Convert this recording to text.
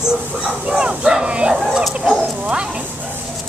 You're okay. You're a good boy.